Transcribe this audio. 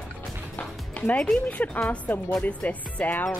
Maybe we should ask them what is their sour.